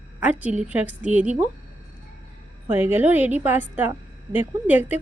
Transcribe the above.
আর chilli flakes দিয়ে দিব। হয়ে গেল রেডি পাস্তা। দেখুন দেখতে।